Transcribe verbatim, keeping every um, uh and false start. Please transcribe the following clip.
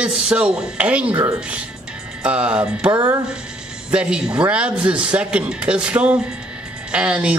This so angers uh, Burr that he grabs his second pistol and he